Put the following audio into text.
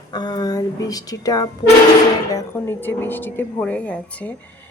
আর বৃষ্টিটা পড়ছে, দেখো নিচে বৃষ্টিতে ভরে গেছে।